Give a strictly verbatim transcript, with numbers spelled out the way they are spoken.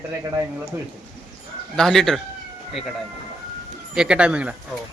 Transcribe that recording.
एका टायमिंगला पिळते. दहा लिटर? एका टायमिंगला. एका टायमिंगला. हो.